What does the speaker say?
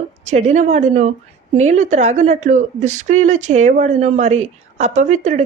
చెడినవాడును, నీళ్లు త్రాగునట్లు దుష్క్రియలు చేయవాడును మరి అపవిత్రుడు.